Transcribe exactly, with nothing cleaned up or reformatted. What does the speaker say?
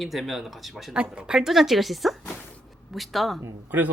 되면 같이 마신다 아, 하더라고. 발도장 찍을 수 있어? 멋있다. 음, 그래서.